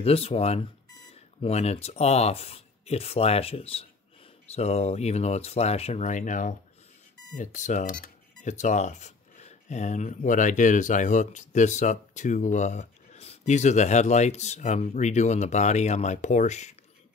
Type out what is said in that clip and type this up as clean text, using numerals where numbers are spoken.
This one, when it's off, it flashes. So even though it's flashing right now, it's off. And what I did is I hooked this up to, these are the headlights. I'm redoing the body on my Porsche.